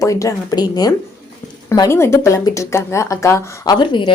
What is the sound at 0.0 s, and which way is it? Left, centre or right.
Speech, left.